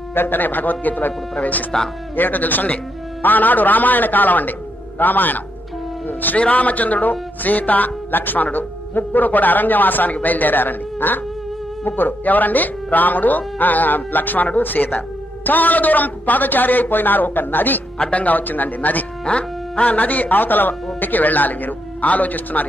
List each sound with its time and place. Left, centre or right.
0.1 s a man's voice: left
17.9 s speech: left
19.2 s music: left
19.9 s speech: left